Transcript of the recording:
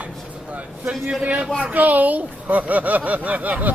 Shouldn't you be at school?